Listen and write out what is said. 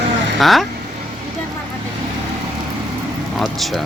হ্যাঁ, আচ্ছা।